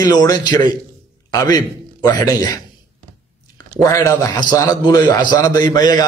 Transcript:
La odhan jiray Abiib waa xidhan yahay. Waxay idhahdaa xasaanad buu leeyahay, xasaanadda imayaga.